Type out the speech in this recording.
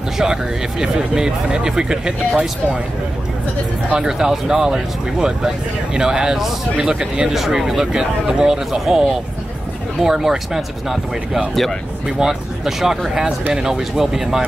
The Shocker, if we could hit the price point under $1,000, we would. But you know, as we look at the industry, we look at the world as a whole, more and more expensive is not the way to go. Yep. Right. We want, the Shocker has been and always will be, in my